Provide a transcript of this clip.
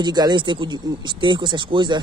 De galinha, esterco, essas coisas.